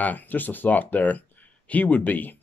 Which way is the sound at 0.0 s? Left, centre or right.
Left.